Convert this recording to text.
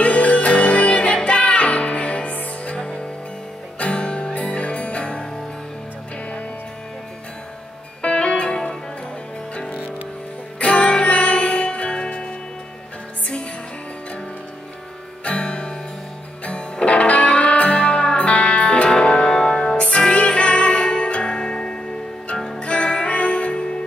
In the darkness. Come right, sweetheart. Sweetheart, come right.